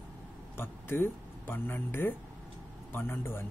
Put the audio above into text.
10 12 12 5.